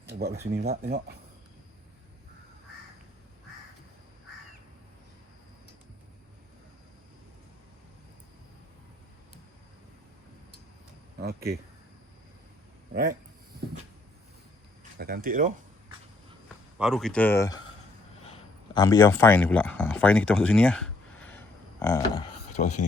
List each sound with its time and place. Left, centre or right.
0.6 s speech: right
11.2 s speech: right
12.9 s speech: right
14.9 s speech: right
16.7 s speech: centre